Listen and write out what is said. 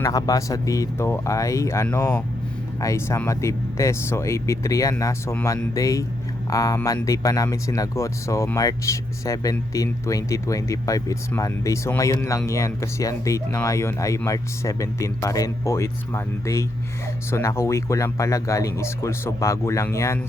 Nakabasa dito ay ano, ay summative test. So AP3 yan na. So Monday pa namin sinagot. So March 17, 2025, it's Monday. So ngayon lang yan kasi ang date na ngayon ay March 17 pa rin po, it's Monday. So nakauwi ko lang pala galing school. So bago lang yan.